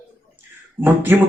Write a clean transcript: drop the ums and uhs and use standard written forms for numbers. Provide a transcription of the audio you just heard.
మృత్యుము.